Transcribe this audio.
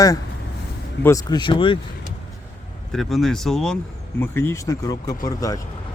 Безключовий, тряпяний салон, механічна коробка передач.